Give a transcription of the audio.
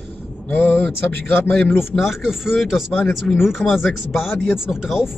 Jetzt habe ich gerade mal eben Luft nachgefüllt. Das waren jetzt irgendwie 0,6 Bar, die jetzt noch drauf